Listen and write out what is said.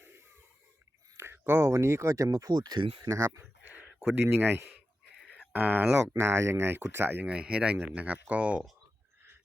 ก็วันนี้ก็จะมาพูดถึงนะครับ ขุดดินยังไง ลอกนายังไง ขุดสระยังไงให้ได้เงินนะครับ ก็